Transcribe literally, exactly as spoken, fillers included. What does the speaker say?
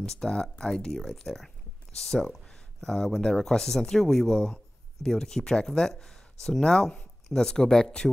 Dot I D right there. So uh, when that request is sent through, we will be able to keep track of that. So now let's go back to